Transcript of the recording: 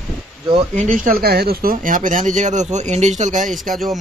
जो इन डिजिटल का है दोस्तों, यहाँ पे ध्यान दीजिएगा दोस्तों, इन डिजिटल का है, इसका जो।